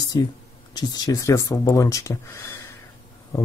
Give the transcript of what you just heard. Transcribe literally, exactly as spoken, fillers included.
Чистящее средство в баллончике.